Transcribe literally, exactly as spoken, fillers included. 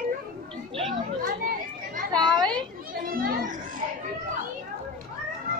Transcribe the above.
¿Sabe?